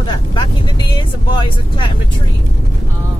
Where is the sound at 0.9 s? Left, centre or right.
Centre.